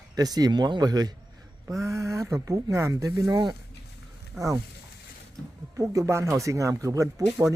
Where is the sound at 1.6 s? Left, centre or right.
Right.